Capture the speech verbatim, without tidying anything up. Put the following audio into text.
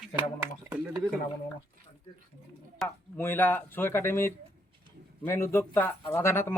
মহিলা ছৌ একাডেমির মেন উদ্যোক্তা রাধানাথ।